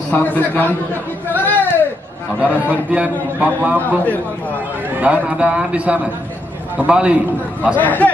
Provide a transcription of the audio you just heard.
Santai sekali. Saudara Ferdian umpan lambung dan ada di sana. Kembali Laskar.